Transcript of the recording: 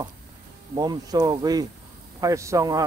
몸속의 활성화.